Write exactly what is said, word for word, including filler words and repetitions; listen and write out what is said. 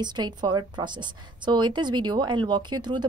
Straightforward process. So in this video, I'll walk you through the